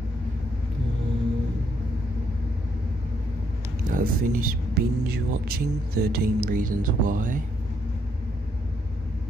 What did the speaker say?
I've finished binge watching 13 Reasons Why.